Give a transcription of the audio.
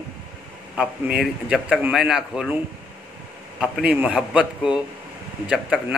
अब मेरी, जब तक मैं ना खोलूं अपनी मोहब्बत को, जब तक ना।